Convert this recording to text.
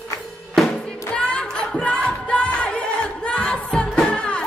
Всегда оправдает нас она.